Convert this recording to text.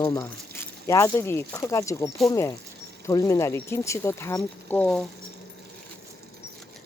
야들이 커가지고 봄에 돌미나리 김치도 담고.